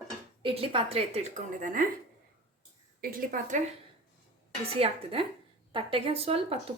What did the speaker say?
ಇಡ್ಲಿ ಪಾತ್ರೆ ಎತ್ತಿಟ್ಕೊಂಡಿದ್ದೇನೆ. ಇಡ್ಲಿ ಪಾತ್ರೆ ಬಿಸಿ ಆಗ್ತಿದೆ. ತಟ್ಟೆಗೆ ಸ್ವಲ್ಪ ತುಪ್ಪ.